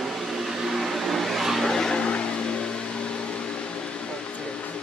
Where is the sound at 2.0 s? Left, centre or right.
Left.